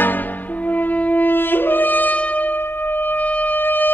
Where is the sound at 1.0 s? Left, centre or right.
Left.